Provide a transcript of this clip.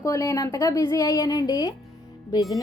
కోలేనంతగా busy అయ్యానండి. Business.